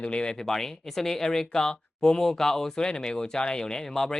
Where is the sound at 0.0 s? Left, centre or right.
Left.